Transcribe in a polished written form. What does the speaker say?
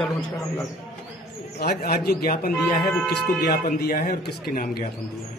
Launch का। आज जो ज्ञापन दिया है वो किसको ज्ञापन दिया है और किसके नाम ज्ञापन दिया है?